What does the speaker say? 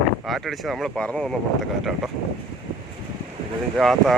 കാറ്റടിച്ച് നമ്മൾ പറന്നു വന്ന പുറത്തെ കാറ്റാട്ടോ. ഇതിന്റെ അകത്ത്.